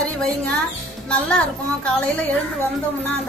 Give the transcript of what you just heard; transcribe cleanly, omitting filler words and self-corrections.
வைங்க, நல்லா இருக்கும். காலையில் எழுந்து வந்தோம்னா அந்த